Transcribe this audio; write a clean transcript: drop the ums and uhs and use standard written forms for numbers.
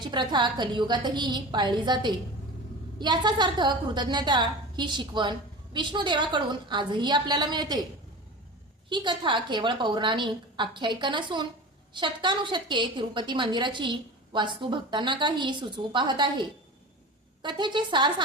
प्रथा कलियुगातही पाळली जाते. याचाच अर्थ कृतज्ञता ही शिकवण विष्णुदेवाकडून आजही आपल्याला मिळते. ही कथा केवळ पौराणिक आख्यायिका नसून शतकानुशतके तिरुपती मंदिराची वास्तू भक्तांना काही सुचवू पाहत आहे. कथेचे सार.